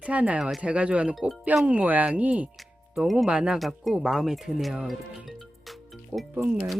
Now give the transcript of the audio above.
괜찮아요. 제가 좋아하는 꽃병 모양이 너무 많아갖고 마음에 드네요. 이렇게 꽃병 모양이.